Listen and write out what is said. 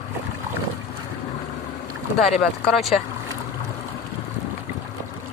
Да, ребят, короче.